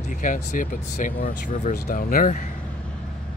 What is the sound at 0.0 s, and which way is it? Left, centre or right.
Speech, left.